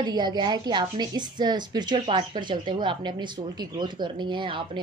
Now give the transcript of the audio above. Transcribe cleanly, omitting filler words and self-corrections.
दिया गया है कि आपने इस स्पिरिचुअल पाथ पर चलते हुए आपने अपनी सोल की ग्रोथ करनी है, आपने।